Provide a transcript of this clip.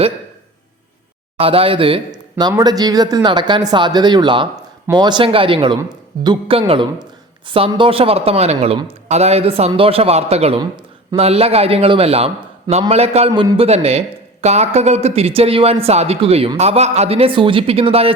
അതായത് നമ്മുടെ ജീവിതത്തിൽ നടക്കാൻ സാധ്യതയുള്ള മോശം കാര്യങ്ങളും ദുഃഖങ്ങളും സന്തോഷ വർത്തമാനങ്ങളും, അതായത് സന്തോഷ വാർത്തകളും നല്ല കാര്യങ്ങളുമെല്ലാം നമ്മളെക്കാൾ മുൻപ് തന്നെ കാക്കകൾക്ക് തിരിച്ചറിയുവാൻ സാധിക്കുകയും അവ അതിനെ സൂചിപ്പിക്കുന്നതായ.